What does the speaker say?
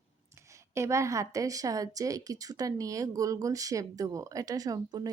এবার হাতের সাহায্যে কিছুটা নিয়ে গোল গোল শেপ দেবো। এটা সম্পূর্ণ।